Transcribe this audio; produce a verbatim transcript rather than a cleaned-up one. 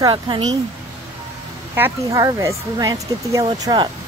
Truck, honey. Happy harvest. We might have to get the yellow truck.